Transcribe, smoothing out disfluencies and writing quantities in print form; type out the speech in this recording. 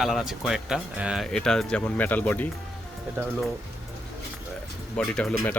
Colour আছে কয়েকটা। এটা যেমন মেটাল বডি, এটা হলো বডিটা হলো মেটাল।